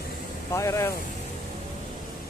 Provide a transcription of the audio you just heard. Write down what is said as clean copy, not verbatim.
KRL.